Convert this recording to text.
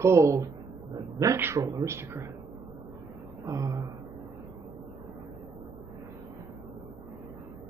Called the natural aristocrat.